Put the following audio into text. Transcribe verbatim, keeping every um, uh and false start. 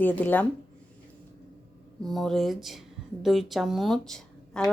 দিয়ে দিলাম মরিচ দুই চামচ। আর।